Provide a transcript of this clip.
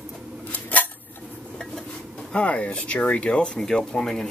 Hi, it's Jerry Gill from Gill Plumbing and